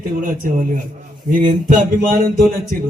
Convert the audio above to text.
కూడా వచ్చేవాళ్ళు కాదు. మీరు ఎంత అభిమానంతో నచ్చిండ్రు.